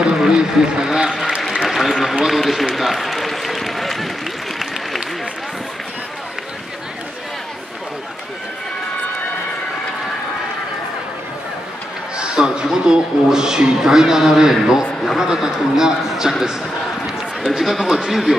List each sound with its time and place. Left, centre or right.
0.2 s a sound: centre
1.5 s applause: centre
2.2 s run: centre
12.2 s a man's voice: centre